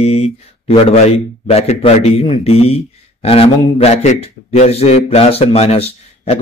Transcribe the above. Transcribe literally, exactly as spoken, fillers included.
Divided by bracket priority D, and among bracket there is a plus and minus.